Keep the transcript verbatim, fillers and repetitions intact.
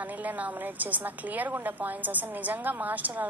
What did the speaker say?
అనిలే nominate చేసిన క్లియర్గా ఉండే పాయింట్స్. అసలు నిజంగా మాస్టర్.